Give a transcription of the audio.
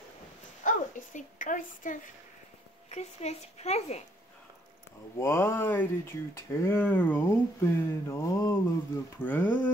Oh, it's the ghost of Christmas present. Why did you tear open all of the presents?